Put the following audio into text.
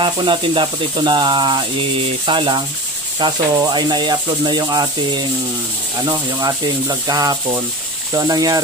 Kahapon natin dapat ito na isalang, kaso ay nai-upload na yung ating vlog kahapon. So anong nangyari?